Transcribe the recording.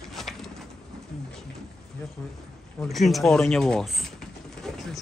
Uchinchi qoringa bo'g'oz.